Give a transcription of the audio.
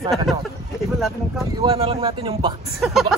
Ano? Iwan natin ng cup. Iwan na lang natin yung box.